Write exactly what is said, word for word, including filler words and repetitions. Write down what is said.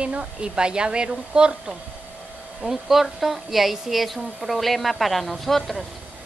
Y vaya a haber un corto, un corto, y ahí sí es un problema para nosotros.